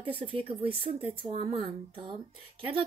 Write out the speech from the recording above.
Poate să fie că voi sunteți o amantă, chiar dacă